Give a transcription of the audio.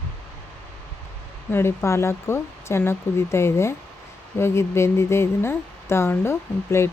ನೋಡಿ, ಪಾಲಕ್ಕು ಚೆನ್ನಾಗಿ ಕುದೀತಾ ಇದೆ. ಇವಾಗ ಇದು ಬೆಂದಿದೆ. ಇದನ್ನು ತಗೊಂಡು ಒಂದು ಪ್ಲೇಟ್.